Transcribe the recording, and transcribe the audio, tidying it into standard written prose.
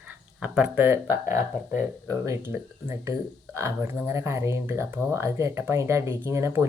അപ്പുറത്തെ വീട്ടിൽ. എന്നിട്ട് അവിടെ നിന്ന് ഇങ്ങനെ കരയുന്നുണ്ട്. അപ്പോൾ അത് കേട്ടപ്പോൾ അതിന്റെ അടിയിലേക്ക് ഇങ്ങനെ.